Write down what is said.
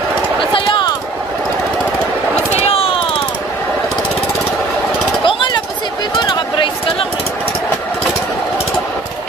Masaya! Masaya! Kung alam, isipin mo, naka-brace ka lang eh.